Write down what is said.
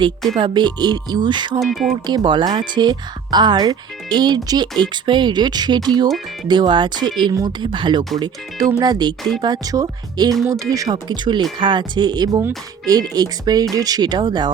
দেখতে পাবে এর ইউজ সম্পর্কে বলা আছে, আর এর যে এক্সপায়ারি ডেট সেটিও দেওয়া আছে এর মধ্যে ভালো করে। তোমরা দেখতেই পাচ্ছ এর মধ্যে সব কিছু লেখা আছে এবং এর এক্সপায়ারি ডেট সেটাও দেওয়া।